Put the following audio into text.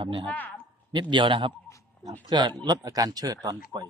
ครับเนี่ยครับ นิดเดียวนะครับ เพื่อลดอาการเชิดตอนปล่อย